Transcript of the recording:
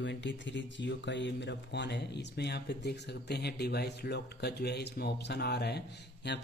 23 जियो का ये मेरा फ़ोन है। इसमें यहाँ पे देख सकते हैं डिवाइस लॉक्ड का जो है इसमें ऑप्शन आ रहा है। यहाँ।